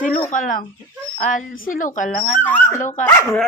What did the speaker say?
Si Luca lang. Ah, si Luca lang, ana. Luca.